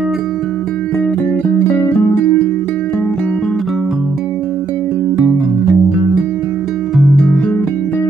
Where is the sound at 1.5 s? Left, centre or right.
Left.